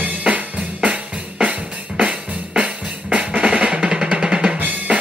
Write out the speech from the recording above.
(no speech)